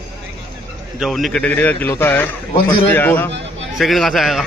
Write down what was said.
जब अपनी कैटेगरी का किलोता है तो फर्स्ट ही आएगा, सेकंड कहाँ से आएगा?